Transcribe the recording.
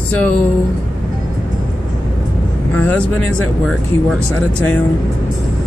So my husband is at work. He works out of town.